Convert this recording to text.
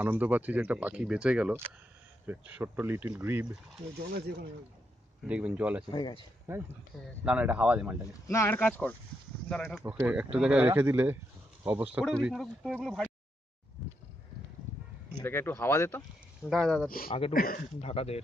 আনন্দ পাচ্ছি যে একটা পাখি বেঁচে গেল, ছোট্ট লিটল গ্রিব। দেখবেন জল আছে। হয়ে গেছে। না না, এটা হাওয়া দে মালটাকে। না, একটা কাজ কর, দাঁড়া, এটা ওকে একটা জায়গায় রেখে দিলে অবস্থা খুবই। এটাকে একটু হাওয়া দে তো। দাঁড়া দাঁড়া, আগে একটু ঢাকা দে।